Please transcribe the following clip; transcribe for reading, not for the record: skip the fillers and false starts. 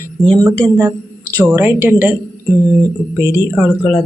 ഇനി നമുക്ക് എന്താ ചോറായിട്ടുണ്ട്, ഉപ്പേരി അവൾക്കുള്ളത്.